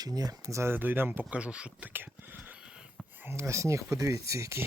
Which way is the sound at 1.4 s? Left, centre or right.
Centre.